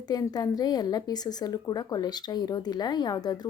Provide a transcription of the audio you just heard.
ಅಂತಂದರೆ ಎಲ್ಲ ಪೀಸಸಲ್ಲೂ ಕೂಡ ಕೊಲೆಸ್ಟ್ರಾಲ್ ಇರೋದಿಲ್ಲ, ಯಾವುದಾದ್ರೂ.